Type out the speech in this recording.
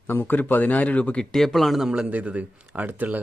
നമുക്കൊരു 10,000 രൂപ കിട്ടിയപ്പോഴാണ് നമ്മൾ എന്ത് ചെയ്തത്, അടുത്തുള്ള.